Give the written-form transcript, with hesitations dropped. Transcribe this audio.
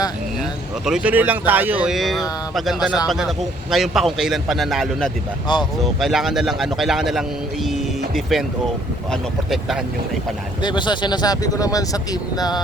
Yan. O, tuloy-tuloy lang tayo Natin, eh. mga magkakasama. Paganda na paganda kung ngayon pa kung kailan pa nanalo na, 'di ba? Oo. So kailangan na lang i-defend o ano protektahan yung naipanalo. Hindi, basta sinasabi ko naman sa team na.